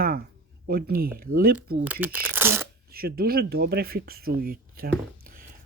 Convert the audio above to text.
На одній липучечці, що дуже добре фіксується.